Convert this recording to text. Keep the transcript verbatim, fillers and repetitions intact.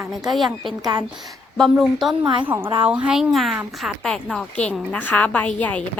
หนึ่งก็ยังเป็นการบำรุงต้นไม้ของเราให้งามค่ะ แตกหน่อเก่งนะคะ ใบใหญ่